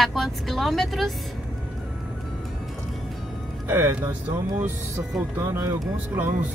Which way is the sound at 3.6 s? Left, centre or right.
Right.